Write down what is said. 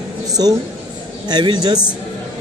So I will just